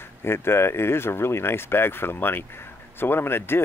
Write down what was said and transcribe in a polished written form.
It is a really nice bag for the money. So what I'm going to do